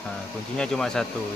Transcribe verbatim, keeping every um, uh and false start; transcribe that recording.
Nah, kuncinya cuma satu.